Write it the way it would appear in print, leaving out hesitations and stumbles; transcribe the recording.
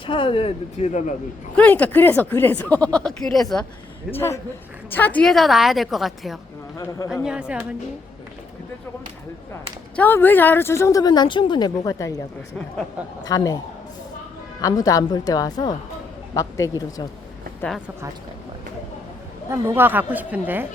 차에 뒤에다 놔도. 그러니까 그래서 차 뒤에다 놔야 될 것 같아요. 안녕하세요, 아버님. 근데 조금 잘 따. 저 왜 잘해? 저 정도면 난 충분해. 뭐가 딸려고 그래서 밤에 아무도 안 볼 때 와서 막대기로 저 따서 가져갈 거야. 난 뭐가 갖고 싶은데.